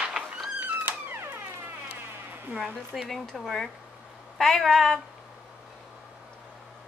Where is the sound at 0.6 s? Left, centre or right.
Right.